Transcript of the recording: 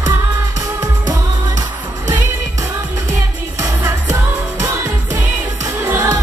I want. Baby, come and get me, 'cause I don't wanna dance alone.